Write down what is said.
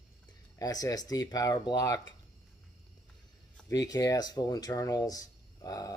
SSD power block, VKS full internals.